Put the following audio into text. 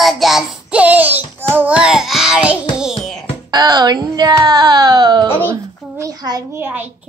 The steak. We're out of here. Oh no! And if we hungry, I